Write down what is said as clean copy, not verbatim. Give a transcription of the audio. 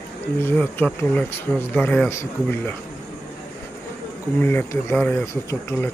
এই যে চট্টলা এক্সপ্রেস দাঁড়ায় আছে কুমিল্লাতে দাঁড়ায় আছে চট্টলা।